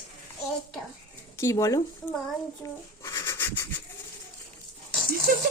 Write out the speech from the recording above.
এটা। কি বলো? মাংস।